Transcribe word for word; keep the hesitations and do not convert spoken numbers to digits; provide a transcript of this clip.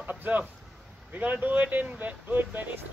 Observe. We're gonna do it in do it very slow.